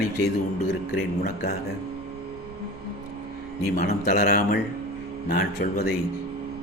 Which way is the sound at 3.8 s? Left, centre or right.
Left.